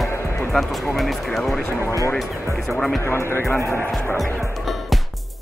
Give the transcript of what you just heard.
Con tantos jóvenes creadores, innovadores, que seguramente van a traer grandes beneficios para México.